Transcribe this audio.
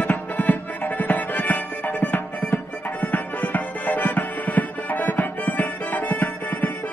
(no speech)